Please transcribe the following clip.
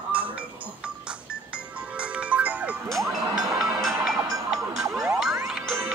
Honorable.